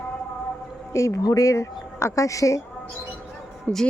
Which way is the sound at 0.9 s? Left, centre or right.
Left.